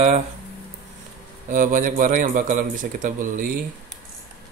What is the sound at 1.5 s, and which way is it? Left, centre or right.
A man's voice, right.